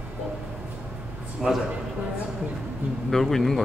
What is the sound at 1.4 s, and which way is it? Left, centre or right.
Speech, centre.